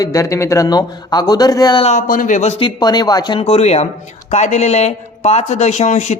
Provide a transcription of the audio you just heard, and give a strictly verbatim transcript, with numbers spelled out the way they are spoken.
विद्यार्थी मित्रांनो, अगोदर त्याला आपण व्यवस्थितपणे वाचन करूया. काय दिलेलं आहे? पाच दशांश.